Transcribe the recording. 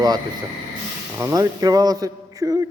Відкриватися. А вона відкривалася чуть.